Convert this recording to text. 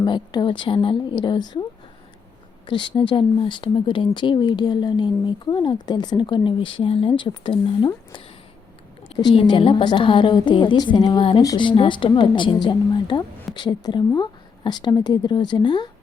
Back to our channel. ఈరోజు కృష్ణ జన్మాష్టమి గురించి వీడియోలో నేను మీకు నాకు తెలిసిన కొన్ని విషయాలను చెప్తున్నాను. ఈ నెల 16వ తేదీ శనివారం కృష్ణాష్టమి వచ్చింది అనమాట. నక్షత్రము అష్టమి తిథి రోజున.